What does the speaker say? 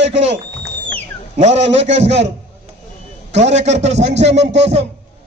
నాయకుడు నారా లోకేష్ గారు కార్యకర్తల సంక్షేమం కోసం.